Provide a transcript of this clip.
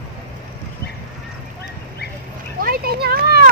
Uy, tingnan mo!